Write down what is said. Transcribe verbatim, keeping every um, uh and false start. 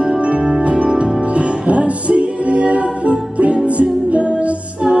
I see little footprints in the snow.